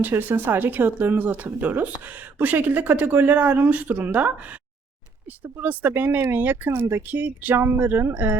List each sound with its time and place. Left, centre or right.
0.0 s speech: right
5.4 s speech: right